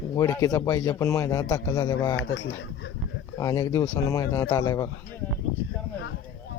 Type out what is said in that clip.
वडकीचा पाहिजे पण मैदानात दाखल झाला बघा. आतातला अनेक दिवसांना मैदानात आलाय बघा.